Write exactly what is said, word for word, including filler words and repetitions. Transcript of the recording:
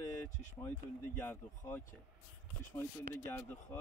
چشمه های تولید گرد و خاکه. چشمه های تولید گرد و خاک.